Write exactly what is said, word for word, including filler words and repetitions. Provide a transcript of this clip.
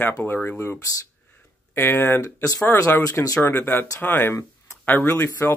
Capillary loops. And as far as I was concerned at that time, I really felt